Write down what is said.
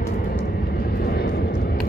(no speech)